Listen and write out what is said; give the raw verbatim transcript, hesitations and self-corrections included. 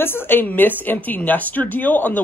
This is a Miss Empty Nester deal on the